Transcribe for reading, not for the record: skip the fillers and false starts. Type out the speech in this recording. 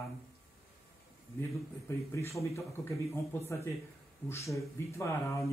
Prišlo mi to, ako keby on v podstate už vytváral.